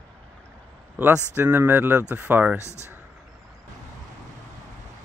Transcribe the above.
Lost in the middle of the forest.